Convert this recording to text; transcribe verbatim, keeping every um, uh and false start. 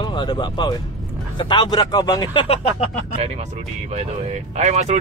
Kalau nggak ada bakpao ya? Ketabrak abangnya. Kayak ini Mas Rudi, by the way. Hai, Mas Rudi.